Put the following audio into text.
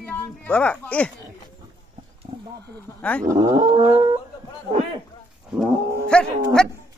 बाबा ए। आय। हट हट।